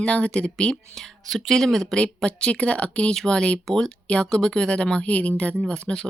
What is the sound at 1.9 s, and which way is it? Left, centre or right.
Speech, centre.